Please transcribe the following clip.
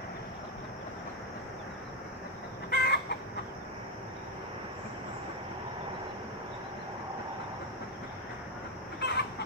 (no speech)